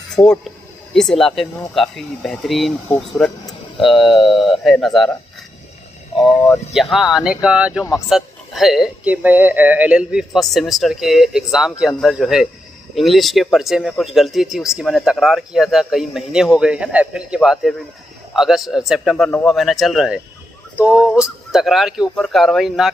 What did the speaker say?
Fort इस इलाके में हूँ। काफ़ी बेहतरीन खूबसूरत है नज़ारा। और यहाँ आने का जो मकसद है कि मैं LLB first semester के एग्ज़ाम के अंदर जो है इंग्लिश के पर्चे में कुछ गलती थी, उसकी मैंने तकरार किया था। कई महीने हो गए हैं ना, अप्रैल की बात है, अभी अगस्त सितंबर 9वां महीना चल रहा है। तो उस तकरार के ऊपर कार्रवाई ना।